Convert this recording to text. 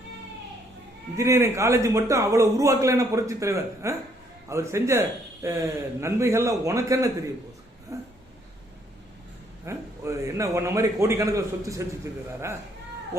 Engineering college மட்டும் அவ்வளோ உருவாக்கலைன்னா புரட்சி தலைவர், அவர் செஞ்ச நன்மைகள்லாம் உனக்கு என்ன தெரிய போகுது? என்ன உன்ன மாதிரி கோடிக்கணக்கில் சொத்து சேர்த்து வச்சிருக்கிறாரா?